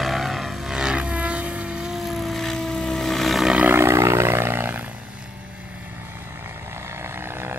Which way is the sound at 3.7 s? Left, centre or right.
Right.